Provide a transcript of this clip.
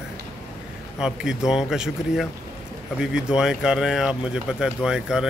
आपकी दुआओं का शुक्रिया। अभी भी दुआएं कर रहे हैं आप, मुझे पता है दुआएं कर रहे हैं।